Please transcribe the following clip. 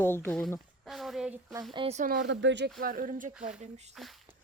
Olduğunu. Ben oraya gitmem. En son orada böcek var, örümcek var demiştim.